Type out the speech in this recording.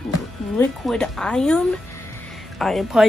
Liquid iron. I applied.